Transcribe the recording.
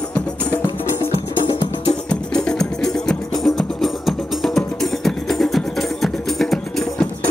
(no speech)